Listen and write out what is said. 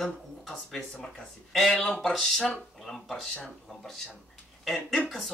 Dan kugu qasbaysa markaasi. Lambar 5, lambar 5, lambar 5, dhibka.